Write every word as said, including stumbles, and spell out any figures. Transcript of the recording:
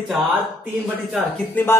चार, तीन बटे चार कितने बार?